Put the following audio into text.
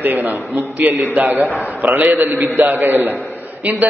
ನಾವು ಮುಕ್ತಿಯಲ್ಲಿದ್ದಾಗ, ಪ್ರಳಯದಲ್ಲಿ ಬಿದ್ದಾಗ ಎಲ್ಲ. ಇಂಥ.